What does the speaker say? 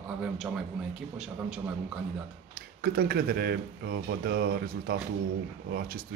Avem cea mai bună echipă și avem cel mai bun candidat. Câtă încredere vă dă rezultatul acestui